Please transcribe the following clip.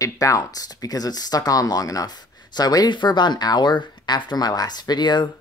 It bounced because it stuck on long enough. So I waited for about an hour after my last video.